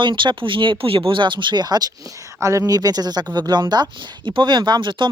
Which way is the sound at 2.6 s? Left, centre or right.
Right.